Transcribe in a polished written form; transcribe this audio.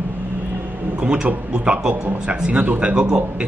Con mucho gusto a coco, o sea, si no te gusta el coco,